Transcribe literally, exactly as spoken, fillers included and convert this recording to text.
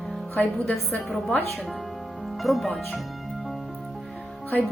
Хай буде все пробачене, пробачено. Хай.